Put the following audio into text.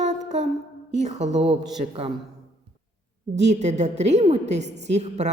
І хлопчикам. Діти, дотримуйтесь цих правил.